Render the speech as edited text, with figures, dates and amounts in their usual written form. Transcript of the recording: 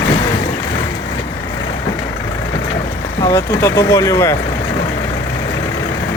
Але тут доволі легко.